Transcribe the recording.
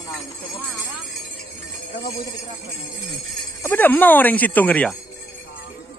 Apa dâ' emma orèng sèttong rèya?